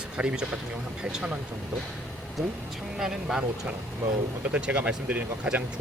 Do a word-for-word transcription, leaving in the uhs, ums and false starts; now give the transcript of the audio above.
가리비젓 같은 경우는 한 팔천 원 정도. 청란은 만 오천 원. 뭐 어떻든 제가 말씀드리는 건 가장